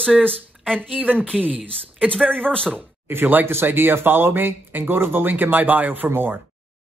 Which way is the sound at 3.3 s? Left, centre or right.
Right.